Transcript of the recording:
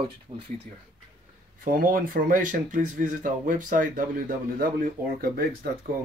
It will fit here. For more information, please visit our website www.orcabags.com.